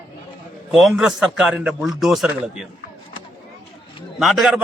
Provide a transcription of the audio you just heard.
കോൺഗ്രസ് സർക്കാരിന്റെ ബുൾഡോസറുകൾ എത്തിയത്. നാട്ടുകാർ.